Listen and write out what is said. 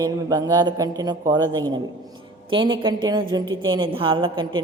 బంగారు కంటెను కోరదగినవి. తేనె కంటెను జుంటి తేనె ధారల కంటెను.